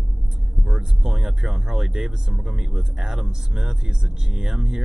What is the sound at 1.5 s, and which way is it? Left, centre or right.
Speech, right.